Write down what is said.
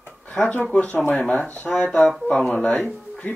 खाँचोको समयमा सहायता पाउनलाई।